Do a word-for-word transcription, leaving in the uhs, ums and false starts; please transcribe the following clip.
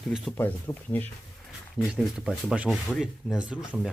Виступає за трубки, ніж, ніж не виступає. Це бачимо, вгорі незручно, м'яко.